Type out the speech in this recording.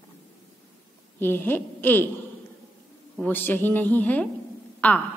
ये है ए, वो सही नहीं है आ।